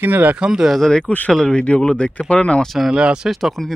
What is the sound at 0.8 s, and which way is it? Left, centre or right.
Speech, centre.